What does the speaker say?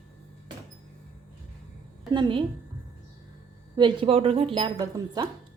मी वेलची पावडर घातली अर्धा चमचा.